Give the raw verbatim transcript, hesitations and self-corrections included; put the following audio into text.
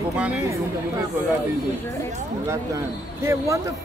Bomani, you, you make your life easy. Your lifetime. They're wonderful.